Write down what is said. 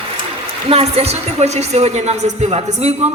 Настя, що ти хочеш сьогодні нам заспівати? Свою